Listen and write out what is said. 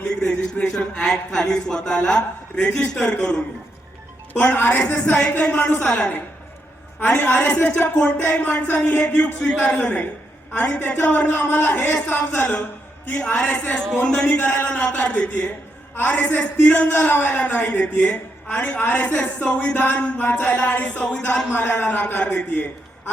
Registration act खाली स्वतःला resistor करून घ्या. पण RSS चा एकही माणूस आला नाही आणि RSSच्या कोणत्याही माणसाने हे गिफ्ट स्वीकारलं नाही. आणि त्याच्यावरनं आम्हाला हे साफ झालं की RSS नोंदणी करायला नकार देते, RSS तिरंगा लावायला नाही देते आणि RSS संविधान वाचायला आणि संविधान मानायला नकार देते.